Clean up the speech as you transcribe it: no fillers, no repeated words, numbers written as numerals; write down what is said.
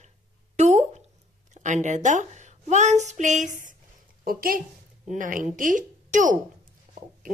2 under the ones place. Okay, 92.